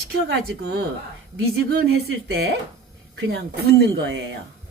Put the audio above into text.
식혀가지고 미지근했을 때 그냥 붓는 거예요.